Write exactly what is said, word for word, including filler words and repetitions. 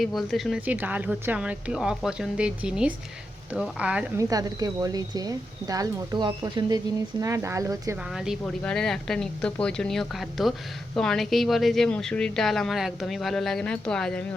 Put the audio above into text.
বলতে শুনেছি ডাল হচ্ছে আমার একটি অপছন্দের জিনিস। তো আজ আমি তাদেরকে বলি যে ডাল মোটেও অপছন্দের জিনিস না, ডাল হচ্ছে বাঙালি পরিবারের একটা নিত্য প্রয়োজনীয় খাদ্য। তো অনেকেই বলে যে মুসুরির ডাল আমার একদমই ভালো লাগে না। তো আজ আমি।